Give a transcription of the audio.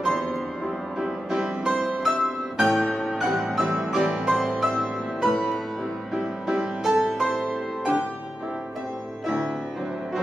(no speech)